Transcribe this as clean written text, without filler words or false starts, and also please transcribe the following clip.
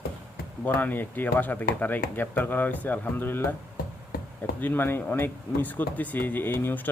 বনানী একটি বাসা থেকে তারা গ্রেপ্তার করা হয়েছে। আলহামদুলিল্লাহ, এতদিন মানে অনেক মিস করতেছি যে এই নিউজটা।